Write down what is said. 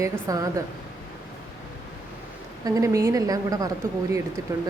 Saad. അങ്ങനെ മീനെല്ലാം കൂടെ വറുത്ത് കോരി എടുത്തിട്ടുണ്ട്.